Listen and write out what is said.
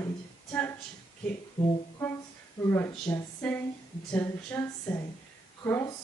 Touch, kick, ball, cross, right chassé, and turn chassé, cross.